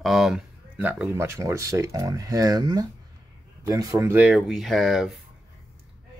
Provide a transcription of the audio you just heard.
Not really much more to say on him. Then from there we have